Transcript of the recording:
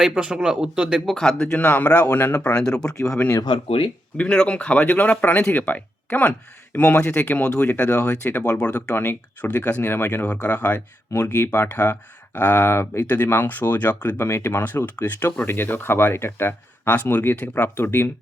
এই প্রশ্নগুলো উত্তর দেখবো। খাদ্যের জন্য আমরা অন্যান্য প্রাণীদের উপর কীভাবে নির্ভর করি, বিভিন্ন রকম খাবার যেগুলো আমরা প্রাণী থেকে পাই, কেমন? মৌমাছি থেকে মধু যেটা দেওয়া হয়েছে, এটা বলবর্ধক টনিক, সর্দি কাশি নিরাময়ের জন্য ব্যবহার করা হয়। মুরগি, পাঁঠা ইত্যাদি মাংস, যকৃৎ বা মেয়েটি মানুষের উৎকৃষ্ট প্রোটিন জাতীয় খাবার। এটা একটা হাঁস মুরগি থেকে প্রাপ্ত ডিম।